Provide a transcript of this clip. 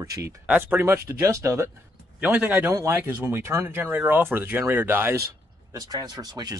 cheap. That's pretty much the gist of it. The only thing I don't like is when we turn the generator off or the generator dies, this transfer switch is